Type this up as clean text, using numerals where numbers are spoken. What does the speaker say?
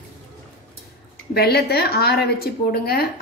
வெல்லத்தை ஆற வச்சு போடுங்க.